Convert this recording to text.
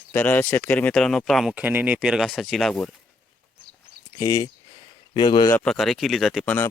तर शेतकरी मित्रांनो, प्रामुख्याने नेपियर घासाची लागवड ही वेगवेगळ्या प्रकारे केली जाते, पण.